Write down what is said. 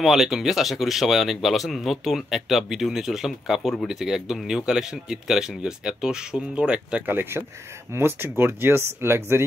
আসসালামু আলাইকুম ভিউয়ার্স, আশা করি সবাই অনেক ভালো আছেন। নতুন একটা ভিডিও নিয়ে চলে আসলাম কাপড় বিডি থেকে, একদম new collection, Eid collection viewers. এত সুন্দর একটা collection, most gorgeous luxury.